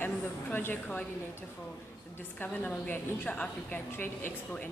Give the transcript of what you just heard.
I'm the project coordinator for the Discover Namibia Intra-Africa Trade Expo and